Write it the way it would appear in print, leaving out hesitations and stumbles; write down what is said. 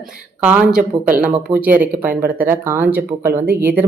காஞ்ச பூக்கள், நம்ம பூஜை அறைக்கு பயன்படுத்துகிற காஞ்ச பூக்கள் வந்து எதிர்